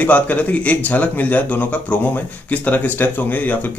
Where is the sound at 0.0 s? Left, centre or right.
Left.